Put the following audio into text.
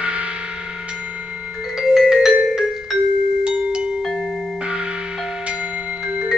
(no speech)